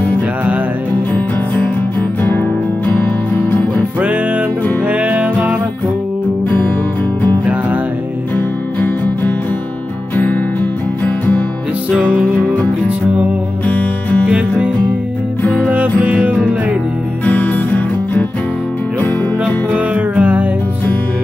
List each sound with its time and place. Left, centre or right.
3.4 s music: left
4.8 s music: right
8.8 s music: left
12.0 s music: right
13.7 s music: left
16.0 s music: right
17.3 s music: left
19.4 s music: centre